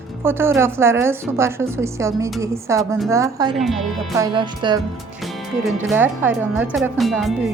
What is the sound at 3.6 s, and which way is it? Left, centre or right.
Speech, centre.